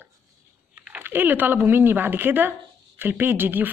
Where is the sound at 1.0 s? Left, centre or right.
Right.